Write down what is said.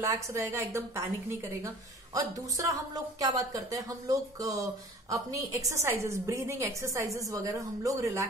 Relax रहेगा, एकदम panic नहीं करेगा। और दूसरा हम लोग क्या बात करते हैं, हम लोग अपनी exercises, breathing exercises वगैरह हम लोग रिलैक्स।